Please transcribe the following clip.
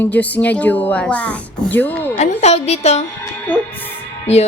Yung juice niya, juwas. Juice. Anong tawag dito? Fruits.